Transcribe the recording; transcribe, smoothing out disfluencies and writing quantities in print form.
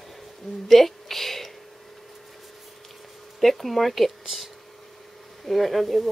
Bic Market. You might not be able.